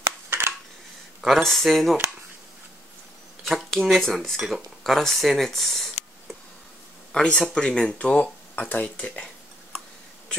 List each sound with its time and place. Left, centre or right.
0.3 s a sound: right
1.2 s speech: centre
3.4 s speech: centre